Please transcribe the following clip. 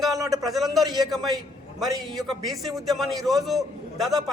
అంటే ప్రజలందరూ ఏకమై మరి ఈ యొక్క బీసీ ఉద్యమాన్ని ఈరోజు దాదాపు.